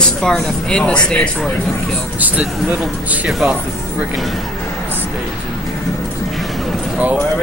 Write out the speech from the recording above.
Far enough in the stage where it would kill. Just a little chip off the frickin' stage. Oh.